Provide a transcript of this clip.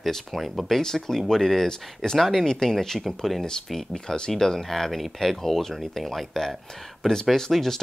This point, but basically what it is, it's not anything that you can put in his feet because he doesn't have any peg holes or anything like that, but it's basically just